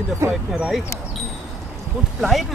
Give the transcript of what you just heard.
In der Falknerei und bleiben.